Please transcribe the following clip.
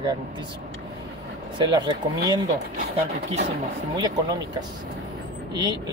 Garantizo. Se las recomiendo, están riquísimas y muy económicas. Y